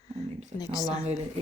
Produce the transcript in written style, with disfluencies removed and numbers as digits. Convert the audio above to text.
Öyleyim zaten. Ne güzel. Allah'ın öyle.